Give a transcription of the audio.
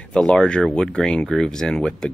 The larger wood grain grooves in with the